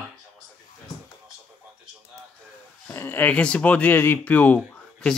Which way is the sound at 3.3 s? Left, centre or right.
Centre.